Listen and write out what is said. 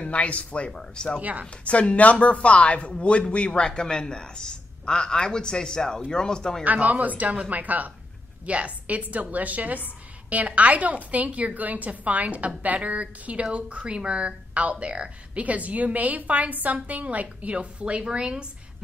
Nice flavor. So yeah. So number 5, would we recommend this? I would say so. You're almost done with your coffee. I'm almost done with my cup. Yes, it's delicious. And I don't think you're going to find a better keto creamer out there, because you may find something like, you know, flavorings.